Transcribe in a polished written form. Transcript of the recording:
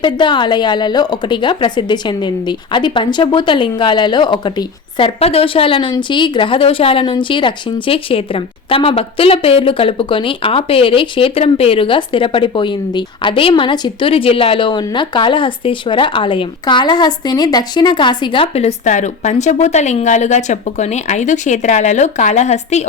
పెద్ద ఆలయాలలో ఒకటిగా ప్రసిద్ధి చెందింది. అది పంచభూత లింగాలలో ఒకటి. సర్పదోషాల నుంచి, గ్రహదోషాల నుంచి రక్షించే క్షేత్రం. తమ భక్తుల పేర్లు కలుపుకొని ఆ పేరే క్షేత్రం పేరుగా స్థిరపడిపోయింది. అదే మన చిత్తూరు జిల్లాలో ఉన్న కాళహస్తీశ్వర ఆలయం. కాళహస్తిని దక్షిణ కాశీగా పిలుస్తారు. పంచభూత లింగాలుగా చెప్పుకునే 5 క్షేత్రాలలో కాళహస్తి